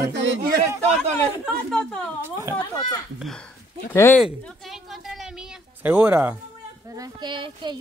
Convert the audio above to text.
¿Qué? No que encontré la mía. ¿Segura? Pero es que.